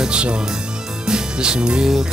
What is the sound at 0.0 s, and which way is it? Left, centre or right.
Music, centre.